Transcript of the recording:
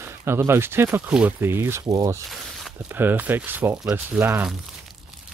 Now, the most typical of these was the perfect spotless lamb.